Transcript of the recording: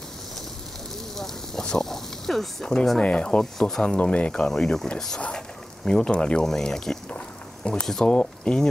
そう。これがね、ホットサンドメーカーの威力ですわ。見事な両面焼き。美味しそう。いい匂い。